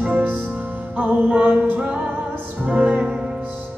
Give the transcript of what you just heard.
A wondrous place.